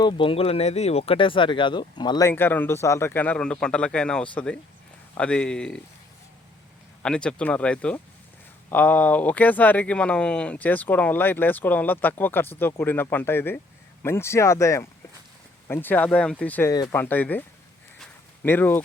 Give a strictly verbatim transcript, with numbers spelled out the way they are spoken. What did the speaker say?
బొంగులు అనేది ఒక్కటేసారి కాదు, మళ్ళీ ఇంకా రెండు సార్లకైనా రెండు పంటలకైనా వస్తుంది అది అని చెప్తున్నారు రైతు. ఆ, ఒకేసారికి మనం చేసుకోవడం వల్ల, ఇట్లా వేసుకోవడం వల్ల తక్కువ ఖర్చుతో కూడిన పంట ఇది. మంచి ఆదాయం మంచి ఆదాయం తీసే పంట ఇది. మీరు.